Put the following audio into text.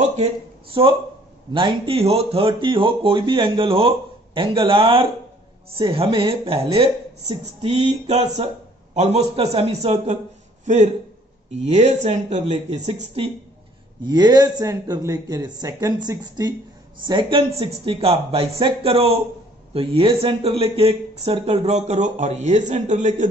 Okay, सो 90 हो, 30 हो, कोई भी एंगल हो, एंगल are से हमें पहले 60 का ऑलमोस्ट का सेमी सर्कल, फिर ये सेंटर लेके 60, ये सेंटर लेके सेकंड 60, सेकंड 60 का बाइसेक्ट करो तो ये सेंटर लेके एक सर्कल ड्रॉ करो और ये सेंटर लेके।